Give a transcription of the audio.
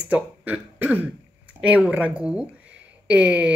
Questo è un ragù. E